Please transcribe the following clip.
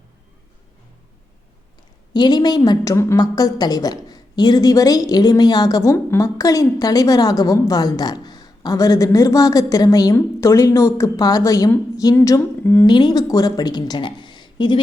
எளிமை மற்றும் மக்கள் தலைவர். இறுதிவரை எளிமையாகவும் மக்களின் தலைவராகவும் வாழ்ந்தார். அவரது நிர்வாக திறமையும் தொலைநோக்கு பார்வையும் இன்றும் நினைவு கூரப்படுகின்றன. இதுவே.